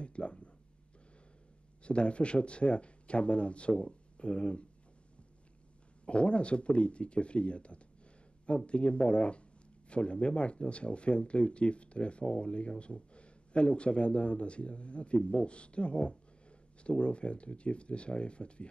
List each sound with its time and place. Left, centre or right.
0.0 s a sound: left
1.8 s speech: left
6.0 s speech: left